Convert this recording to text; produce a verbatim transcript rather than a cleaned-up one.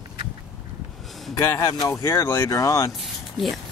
Gonna have no hair later on. Yeah.